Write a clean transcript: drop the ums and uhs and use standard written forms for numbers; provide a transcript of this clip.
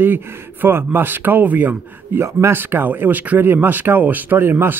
For Moscovium, Moscow. It was created in Moscow or started in Moscow.